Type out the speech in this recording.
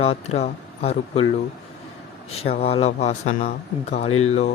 అర్ధరాత్రి అరుపులు, శవాల వాసన గాలిలో.